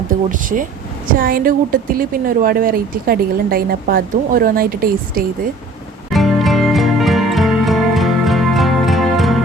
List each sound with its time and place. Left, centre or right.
0.1 s a woman's voice: right
6.1 s music: centre